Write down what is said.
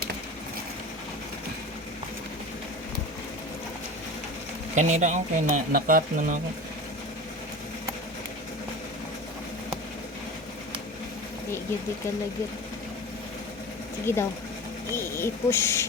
Kanira okay na nakat na nako. Di gyud di kalagot. Sige daw. I-push.